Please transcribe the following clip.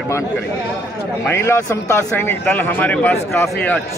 निर्माण करेंगे। महिला समता सैनिक दल हमारे पास काफ़ी।